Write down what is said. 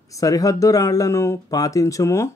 సరిహద్దు రాళ్లను పాతించుము.